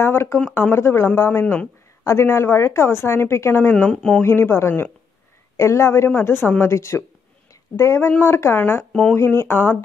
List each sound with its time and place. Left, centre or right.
0.0 s a woman's voice: left
1.4 s speech: left
2.0 s a woman's voice: left
3.7 s speech: centre
4.2 s a woman's voice: left